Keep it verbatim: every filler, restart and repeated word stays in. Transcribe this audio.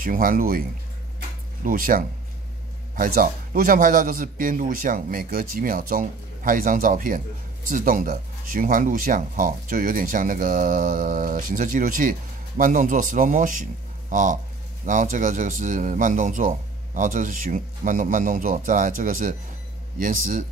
循环录影、录像、拍照。录像拍照就是边录像，每隔几秒钟拍一张照片，自动的循环录像，哈，就有点像那个行车记录器，慢动作 slow motion 啊，然后这个这个是慢动作，然后这个是循慢动慢动作，再来这个是延时。